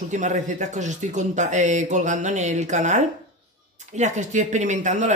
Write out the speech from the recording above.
Últimas recetas que os estoy colgando en el canal y las que estoy experimentando. La